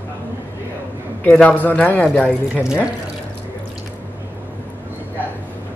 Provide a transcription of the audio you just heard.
ကဲဒါပစွန်ထန်းငံပြာကြီးလေးထည့်မယ်။